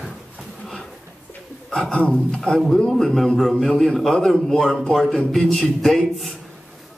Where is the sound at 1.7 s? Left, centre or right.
Centre.